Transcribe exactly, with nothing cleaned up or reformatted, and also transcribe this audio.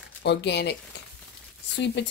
Organic sweet potato.